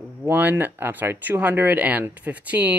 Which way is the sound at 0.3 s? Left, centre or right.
Right.